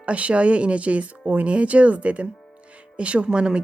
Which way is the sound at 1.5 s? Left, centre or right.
Right.